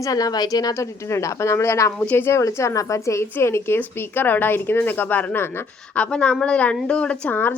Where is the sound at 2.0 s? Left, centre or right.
Left.